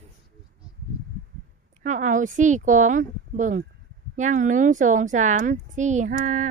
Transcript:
เฮาเอาสี่กองเบิ่ง ย่างหนึ่ง สอง สาม สี่ ห้า